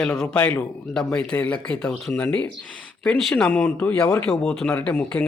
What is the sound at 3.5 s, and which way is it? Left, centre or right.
Speech, centre.